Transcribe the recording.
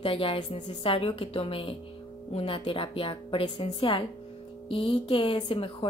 Ya es necesario que tome una terapia presencial y que se mejore.